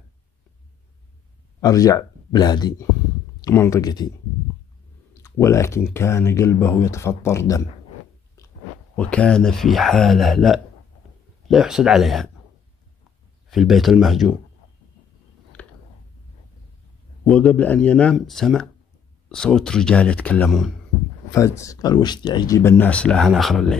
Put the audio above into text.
أرجع بلادي ومنطقتي. ولكن كان قلبه يتفطر دم، وكان في حالة لا يحسد عليها في البيت المهجور. وقبل أن ينام سمع صوت رجال يتكلمون، فز قال وش يجيب الناس لها آخر الليل.